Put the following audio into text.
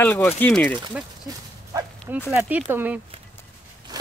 Algo aquí, mire. Un platito, mire.